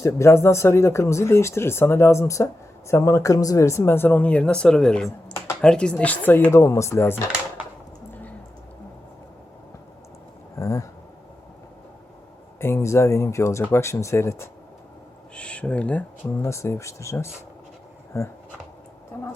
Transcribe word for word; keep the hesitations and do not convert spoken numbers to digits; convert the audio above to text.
İşte birazdan sarıyla kırmızıyı değiştirir. Sana lazımsa sen bana kırmızı verirsin, ben sana onun yerine sarı veririm. Herkesin eşit sayıda olması lazım. Heh. En güzel benimki olacak. Bak şimdi seyret. Şöyle bunu nasıl yapıştıracağız? Heh. Tamam.